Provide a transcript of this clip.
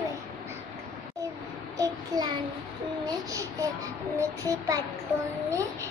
ఇట్లా మిక్సీ పట్టుకొని.